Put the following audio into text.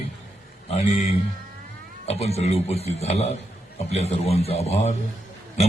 आणि आपण सगळे उपस्थित झालात, आपल्या सर्वांचा आभार.